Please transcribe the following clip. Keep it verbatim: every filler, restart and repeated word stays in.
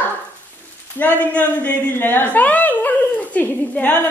ഞാൻ ഇങ്ങനൊന്നും ചെയ്തില്ല. ഞാൻ ഏ, ഇങ്ങനൊന്നും ചെയ്തില്ല. ഞാൻ.